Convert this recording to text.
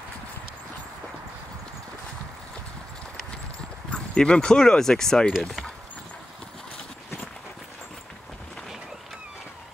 Even Pluto's excited.